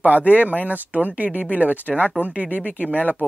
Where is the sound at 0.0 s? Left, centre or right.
Right.